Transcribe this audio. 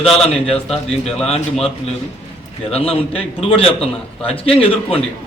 విధాలా నేను చేస్తా, దీంట్లో ఎలాంటి మార్పు లేదు. ఏదన్నా ఉంటే ఇప్పుడు కూడా చెప్తున్నా, రాజకీయంగా ఎదుర్కోండి.